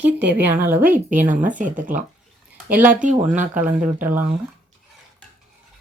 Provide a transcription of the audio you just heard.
தேவையான அளவு இப்போயே நம்ம சேர்த்துக்கலாம். எல்லாத்தையும் ஒன்றா கலந்து விட்டுறலாங்க.